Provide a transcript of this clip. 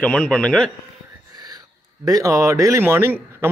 Comment பண்ணுங்கள். Daily morning.